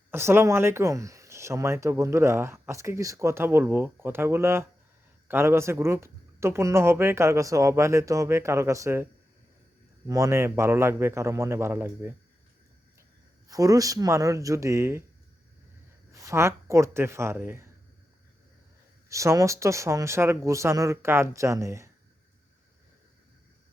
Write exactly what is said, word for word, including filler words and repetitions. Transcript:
আসসালামু আলাইকুম সম্মানিত বন্ধুরা, আজকে কিছু কথা বলবো। কথাগুলা কারো কাছে গুরুত্বপূর্ণ হবে, কারো কাছে অবহেলিত হবে, কারো কাছে মনে ভালো লাগবে, কারো মনে ভালো লাগবে। পুরুষ মানুষ যদি ফাঁক করতে পারে, সমস্ত সংসার গুছানোর কাজ জানে।